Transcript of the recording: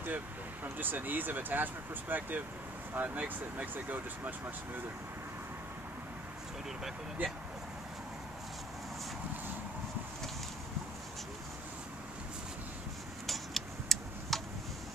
From just an ease of attachment perspective, it makes it go just much, much smoother. So I do the back of that? Yeah.